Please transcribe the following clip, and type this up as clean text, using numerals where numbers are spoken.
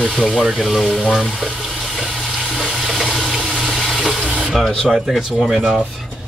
Wait for the water to get a little warm. I think it's warm enough.